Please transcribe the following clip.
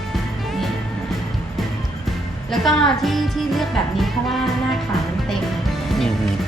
นี่แล้วก็ที่เลือกแบบนี้เพราะว่าหน้าขามันเต็ม อืมอืม